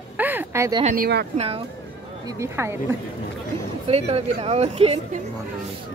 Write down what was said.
I the honey walk now. We behind. Little bit, okay.